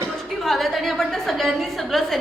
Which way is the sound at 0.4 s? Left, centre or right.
Centre.